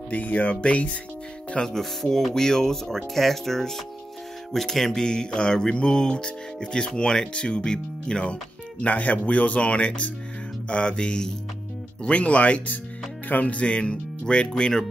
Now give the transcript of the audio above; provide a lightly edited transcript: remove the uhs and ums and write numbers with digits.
The base comes with four wheels or casters, which can be removed if you just want it to be, you know, not have wheels on it. The ring light comes in red, green, or